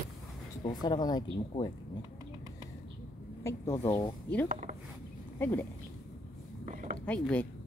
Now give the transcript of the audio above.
ちょっとお皿がないけど向こうやけどね。はい、どうぞ。いる？はい、ぐれ。はい、上。